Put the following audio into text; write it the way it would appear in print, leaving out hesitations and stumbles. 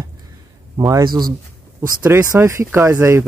Mas os três são eficazes aí.